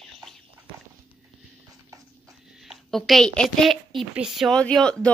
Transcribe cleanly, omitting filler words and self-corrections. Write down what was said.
Ok, este es episodio 2.